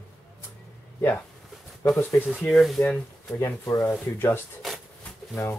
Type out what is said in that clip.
Yeah, Velcro spaces here, then again for to adjust, you know,